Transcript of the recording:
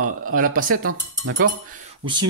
à la passette, hein, d'accord? Ou sinon.